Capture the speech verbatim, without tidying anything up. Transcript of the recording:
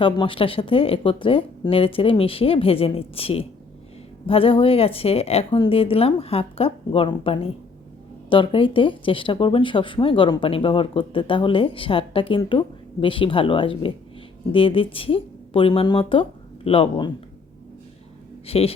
সব মশলার সাথে একত্রে নেড়েচেড়ে মিশিয়ে ভেজে নিচ্ছি। ভাজা হয়ে গেছে। এখন দিয়ে দিলাম হাফ কাপ গরম পানি। তরকারিতে চেষ্টা করবেন সবসময় গরম পানি ব্যবহার করতে, তাহলে স্বাদটা কিন্তু বেশি ভালো আসবে। দিয়ে দিচ্ছি পরিমাণ মতো লবণ। সেই।